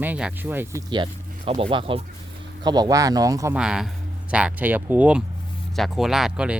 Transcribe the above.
แม่อยากช่วยขี้เกียจเขาบอกว่าน้องเข้ามาจากชัยภูมิ จากโคราชก็เลย